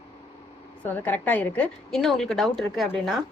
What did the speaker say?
So வந்து கரெக்டாக இருக்குது. இன்னும் உங்களுக்கு டவுட் இருக்குது அப்படின்னா